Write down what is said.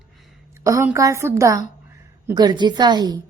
अहंकारसुद्धा गरजेचा आहे.